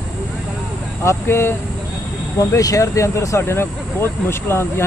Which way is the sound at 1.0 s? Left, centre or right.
Left.